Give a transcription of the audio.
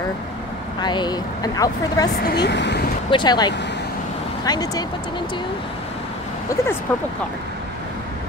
I am out for the rest of the week, which I like kind of did but didn't do. Look at this purple car.